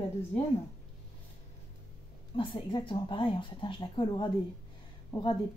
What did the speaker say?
La deuxième, c'est exactement pareil en fait, hein, je la colle au ras des.